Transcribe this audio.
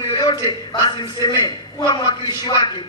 Yoyote, basi msemee, kuwa mwakilishi wake.